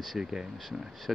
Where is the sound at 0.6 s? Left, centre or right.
Centre.